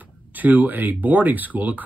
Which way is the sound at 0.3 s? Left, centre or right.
Right.